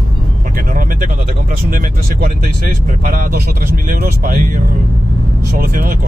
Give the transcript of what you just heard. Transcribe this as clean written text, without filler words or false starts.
Porque normalmente cuando te compras un M3 E46 prepara 2 o 3 mil euros para ir solucionando.